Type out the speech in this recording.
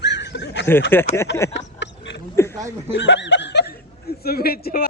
मग ते काय? शुभेच्छा.